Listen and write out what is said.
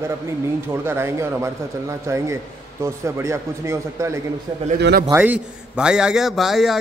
अगर अपनी नींद छोड़कर आएंगे और हमारे साथ चलना चाहेंगे तो उससे बढ़िया कुछ नहीं हो सकता। लेकिन उससे पहले जो है ना भाई आ गया, भाई आ।